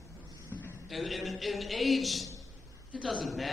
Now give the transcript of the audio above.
And age, it doesn't matter.